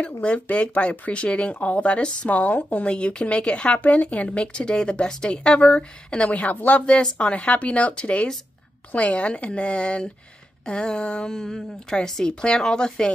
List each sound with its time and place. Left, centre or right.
0.2 s a woman's voice: left